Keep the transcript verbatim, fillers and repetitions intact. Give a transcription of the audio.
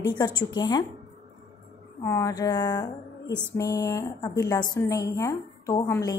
कर चुके हैं और इसमें अभी लहसुन नहीं है तो हम लें।